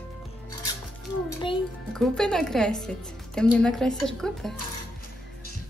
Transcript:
Губы. Губы накрасить? Ты мне накрасишь губы?